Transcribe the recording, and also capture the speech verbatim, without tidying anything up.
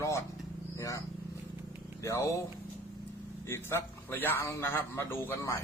รอดเนี่ย เดี๋ยว อีกสักระยะนึงนะครับ มาดูกันใหม่